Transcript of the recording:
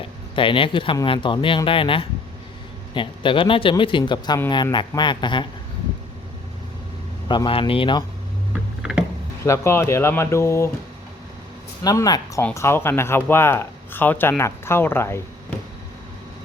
แต่อันนี้คือทำงานต่อเนื่องได้นะ เนี่ยแต่ก็น่าจะไม่ถึงกับทำงานหนักมากนะฮะ ประมาณนี้เนาะ แล้วก็เดี๋ยวเรามาดู น้ำหนักของเขากันนะครับว่าเขาจะหนักเท่าไหร่